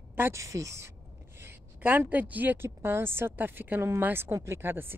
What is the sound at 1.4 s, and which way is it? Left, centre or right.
A woman's voice, right.